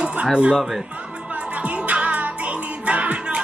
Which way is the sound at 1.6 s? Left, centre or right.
Right.